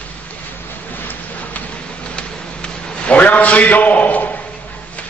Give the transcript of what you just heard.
Och vi alltså idag.